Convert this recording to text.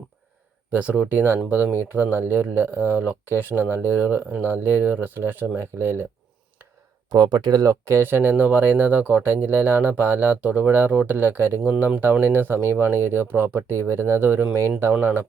Bus റൂട്ടിൽ നിന്ന് 50 metre, നല്ലൊരു ലൊക്കേഷൻ, നല്ലൊരു റെസിഡൻഷ്യൽ മേഖലയിൽ. പ്രോപ്പർട്ടിയുടെ ലൊക്കേഷൻ എന്ന് പറയുന്നത് കോട്ടയം ജില്ലയിലാണ്. പാലാ തൊടുപുഴ റൂട്ടിൽ കരിങ്കുന്നം ടൗണിന് സമീപമാണ് ഈ ഒരു പ്രോപ്പർട്ടി വരുന്നത്. ഒരു മെയിൻ ടൗണാണ്.